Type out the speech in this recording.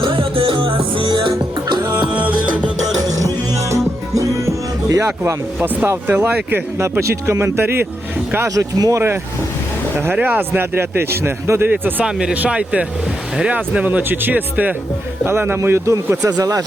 Yo te lo hacía. Dile que tú eres mía. Як вам? Поставте лайки, напишіть коментарі. Кажуть, море грязне адріатичне. Ну, дивіться, самі рішайте, грязне воно чи чисте. Але, на мою думку, це залежить.